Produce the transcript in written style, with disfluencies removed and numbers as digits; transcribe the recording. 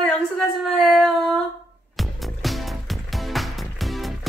영숙 아줌마예요.